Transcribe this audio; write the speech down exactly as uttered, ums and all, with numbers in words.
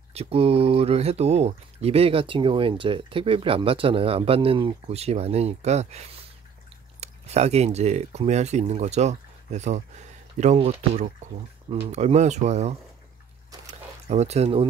직구를 해도 이베이 같은 경우에 이제 택배비를 안 받잖아요. 안 받는 곳이 많으니까 싸게 이제 구매할 수 있는 거죠. 그래서 이런 것도 그렇고, 음, 얼마나 좋아요. 아무튼 오늘.